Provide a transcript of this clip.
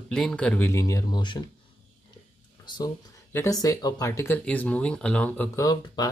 Plane curvilinear motion. So let us say a particle is moving along a curved path.